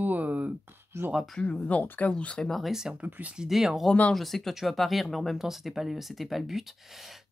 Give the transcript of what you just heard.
Vous aura plu, non, en tout cas vous serez marrés, c'est un peu plus l'idée. Hein. Romain, je sais que toi tu vas pas rire, mais en même temps c'était pas le but.